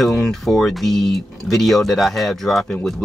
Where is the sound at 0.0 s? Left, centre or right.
Centre.